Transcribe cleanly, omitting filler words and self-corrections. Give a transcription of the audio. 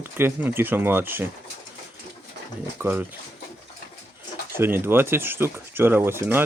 Утки, ну, ті, що младші, як кажуть. Сьогодні 20 штук, вчора 18.